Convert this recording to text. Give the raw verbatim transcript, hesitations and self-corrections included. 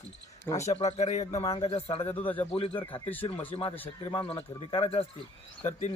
अशा प्रकारे एकदम अंगाच्या साडाच्या दुधाच्या बोली जर खात्रीशीर म्हशी माझ्या शेतकरी बांधवांना खरेदी करायच्या असतील तर ती.